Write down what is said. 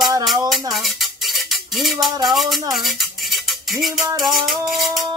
Barahona, mi Barahona, mi Barahona.